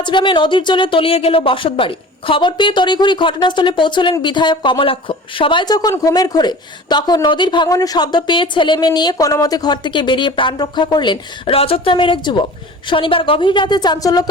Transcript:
গ্রামে নদীর জলে তলিয়ে গেল বসতবাড়ি। খবর পেয়ে তড়িঘড়ি ঘটনাস্থলে পৌঁছলেন বিধায়ক কমলাক্ষ। সবাই যখন ঘুমের ঘোরে তখন নদীর ভাঙনের শব্দ পেয়ে ছেলে মেয়ে নিয়ে কোনোমতে ঘর থেকে বেরিয়ে প্রাণ রক্ষা করলেন রজত নামের এক যুবক। শনিবার গভীর রাতে চাঞ্চল্যকর।